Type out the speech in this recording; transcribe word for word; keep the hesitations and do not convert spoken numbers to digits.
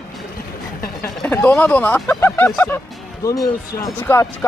Dona dona. Arkadaşlar, donuyoruz şu an. Çıkar çıkar.